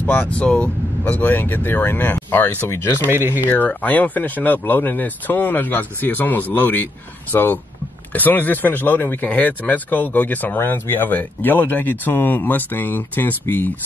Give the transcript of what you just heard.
Spot, so let's go ahead and get there right now. All right, so we just made it here. I am finishing up loading this tune. As you guys can see, it's almost loaded. So as soon as this finished loading, we can head to Mexico, go get some runs. We have a Yellow Jacket tune Mustang 10 speed.